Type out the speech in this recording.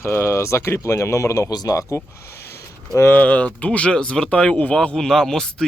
закріпленням номерного знаку. Дуже звертаю увагу на мости.